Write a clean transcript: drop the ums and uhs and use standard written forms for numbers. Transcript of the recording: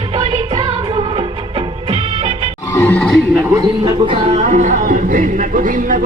కొలిచాము. ధిన్నకు ధిన్నకు తా, ధిన్నకు ధిన్నకు.